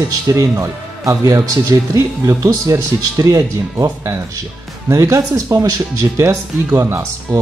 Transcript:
4.0, а в Galaxy J3 Bluetooth версии 4.1 Low Energy. Навигация с помощью GPS и GLONASS. У